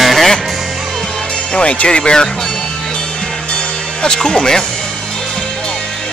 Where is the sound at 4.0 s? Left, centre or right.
Centre.